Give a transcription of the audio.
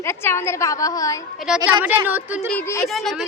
এটা হচ্ছে আমাদের বাবা হয়। এটা হচ্ছে আমাদের নতুন দিদি।